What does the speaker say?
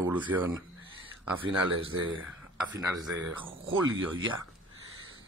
Revolución a finales de julio ya.